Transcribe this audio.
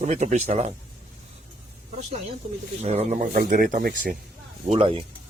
Tomato paste na lang. Paras lang yan, tomato paste. Meron namang kaldereta mix eh. Gulay.